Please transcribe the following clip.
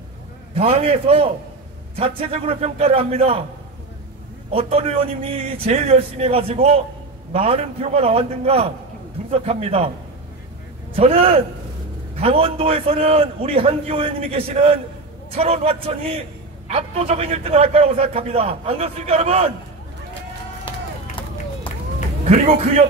당에서 자체적으로 평가를 합니다. 어떤 의원님이 제일 열심히 해가지고 많은 표가 나왔는가 분석합니다. 저는 강원도에서는 우리 한기호 의원님이 계시는 철원 화천이 압도적인 1등을 할 거라고 생각합니다. 안 그렇습니까, 여러분? 그리고 그 옆.